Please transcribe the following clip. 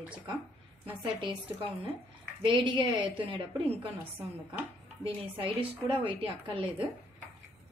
నస్స టేస్ట్గా ఉన్న వేడిగా ఎత్తునేటప్పుడు ఇంకా నస్స ఉందక. దీని సైడ్ డిష్ కూడా వైటి అక్కర్లేదు.